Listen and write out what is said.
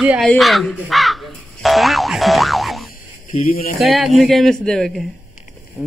जी आइए। फ्री में ना। कई आदमी के एमे से देवे के है?